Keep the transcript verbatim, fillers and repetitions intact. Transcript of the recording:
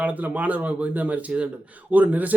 காலத்தில் மாணவர் அமைப்பு இந்த மாதிரி செய்துன்றது ஒரு நிரச.